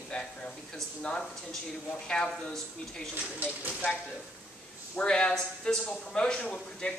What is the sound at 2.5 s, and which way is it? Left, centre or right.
Speech, centre.